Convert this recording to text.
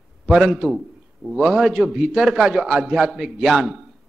परंतु वह जो भीतर का जो आध्यात्मिक ज्ञान।